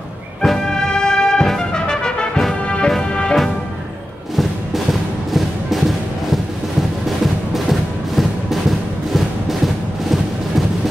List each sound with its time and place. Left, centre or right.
0.4 s brass instrument: centre
2.6 s music: left
5.3 s music: centre
8.2 s music: centre